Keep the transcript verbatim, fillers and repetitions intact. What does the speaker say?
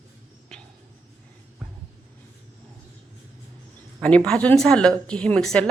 आणि भाजून झालं की हे मिक्सरला.